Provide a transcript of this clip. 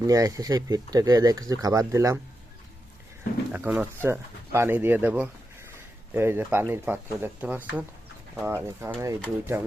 নিয়ে এসে সেই ফিডটাকে কিছু খাবার দিলাম। এখন হচ্ছে পানি দিয়ে দেব। এই যে পানির পাত্র দেখতে পাচ্ছেন, আর এখানে এই দুইটা।